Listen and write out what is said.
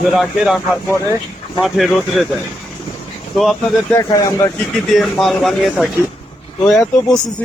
রাখে, রাখার পরে মাঠে রোদ্রে দেয়। তো আপনাদের দেখাই আমরা কি কি দিয়ে মাল বানিয়ে থাকি। তো এত প্রসেসিং।